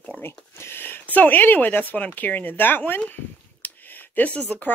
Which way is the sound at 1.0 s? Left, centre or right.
Left.